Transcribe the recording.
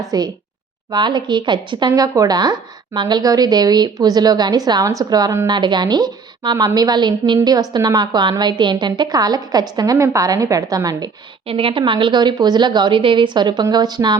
వాళ్ళకి ఖచ్చితంగా కూడా మంగళగౌరీ దేవి పూజలో కానీ శ్రావణ శుక్రవారం నాడు కానీ మా మమ్మీ వాళ్ళ ఇంటి నుండి వస్తున్న మాకు ఆనవాయితీ ఏంటంటే కాళ్ళకి ఖచ్చితంగా మేము పారాణి పెడతామండి. ఎందుకంటే మంగళగౌరి పూజలో గౌరీదేవి స్వరూపంగా వచ్చిన.